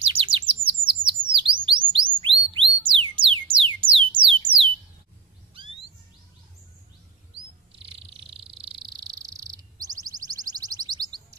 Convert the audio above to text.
(no speech)